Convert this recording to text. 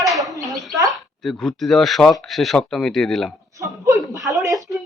এরকম হেনস্থা। তো ঘুরতে যাওয়ার শখ, সে শখটা মিটিয়ে দিলাম। সব কই ভালো রেস্টুরেন্ট।